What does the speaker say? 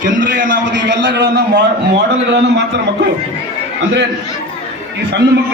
ಚಂದ್ರಯಾನ ಆಗ್ಬೋದು, ಇವೆಲ್ಲಗಳನ್ನ ಮಾಡೆಲ್ಗಳನ್ನ ಮಾಡ್ತಾರೆ ಮಕ್ಕಳು. ಅಂದ್ರೆ ಈ ಸಣ್ಣ ಮಕ್ಕಳು.